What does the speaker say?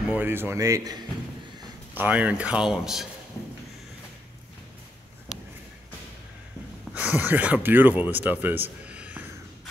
More of these ornate iron columns. Look at how beautiful this stuff is.